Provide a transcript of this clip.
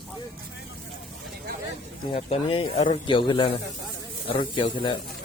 นี่ครับ ตอนนี้เอารถเกี่ยวขึ้นแล้วนะ เอารถเกี่ยวขึ้นแล้ว